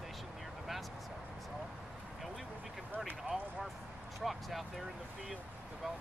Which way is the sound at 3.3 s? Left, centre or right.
Right.